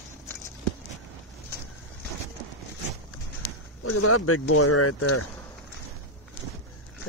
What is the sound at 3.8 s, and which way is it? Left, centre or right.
Speech, left.